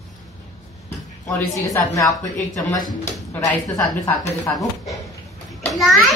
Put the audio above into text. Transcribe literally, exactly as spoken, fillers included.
और इसी के साथ मैं आपको एक चम्मच राइस के साथ भी खा कर दिखा दूँ।